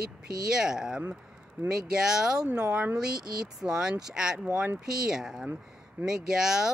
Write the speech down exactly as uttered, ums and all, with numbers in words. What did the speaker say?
P M Miguel normally eats lunch at one P M Miguel.